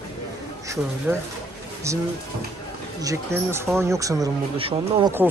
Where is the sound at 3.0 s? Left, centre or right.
Centre.